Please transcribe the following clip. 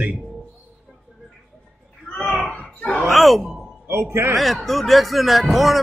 Oh, okay. Man, threw Dexter in that corner.